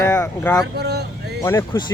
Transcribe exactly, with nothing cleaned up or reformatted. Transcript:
গ্রাহক অনেক খুশি।